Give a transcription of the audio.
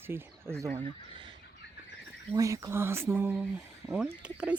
Цій зоні. Ой, як класно! Ой, яке красиво.